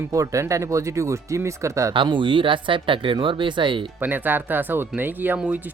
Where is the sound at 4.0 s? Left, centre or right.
Right.